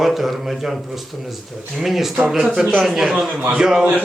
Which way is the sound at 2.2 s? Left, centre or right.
Centre.